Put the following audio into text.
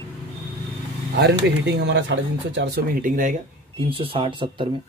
Iron पे heating हमारा 350-400 में हीटिंग रहेगा, 360-70 में।